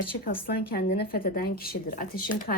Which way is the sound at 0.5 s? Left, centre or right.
Left.